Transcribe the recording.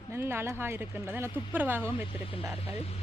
நல்ல அழகாக இருக்கின்றது. நல்ல துப்புரவாகவும் வைத்திருக்கின்றார்கள்.